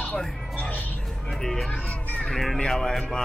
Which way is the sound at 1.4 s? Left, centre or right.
Centre.